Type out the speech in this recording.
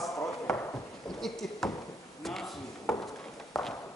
Профіль. На.